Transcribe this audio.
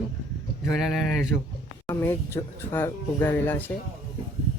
જોડાયેલા રહેજો. અમે છોડ ઉગાવેલા છે.